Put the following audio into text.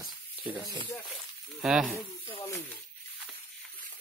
ঠিক আছে, হ্যাঁ হ্যাঁ।